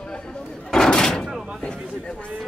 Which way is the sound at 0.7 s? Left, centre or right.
Centre.